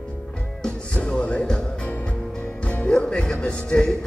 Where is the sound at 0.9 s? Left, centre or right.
Left.